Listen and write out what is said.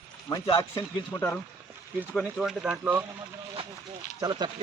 మంచి ఆక్సిజన్ పీల్చుకుంటారు. పీల్చుకొని చూడండి, దాంట్లో చాలా చక్కగా.